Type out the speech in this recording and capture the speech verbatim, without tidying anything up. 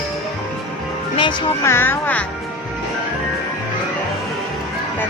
แม่ชอบม้าว่ะ แต่